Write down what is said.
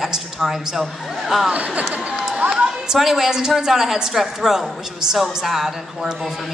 Extra time. So anyway, as it turns out, I had strep throat, which was so sad and horrible for me.